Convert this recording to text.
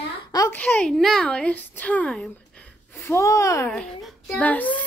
Okay, now it's time for the